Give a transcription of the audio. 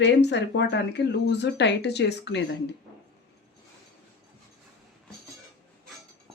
Frame సరిపోవటానికి loose tight చేసుకునేదండి.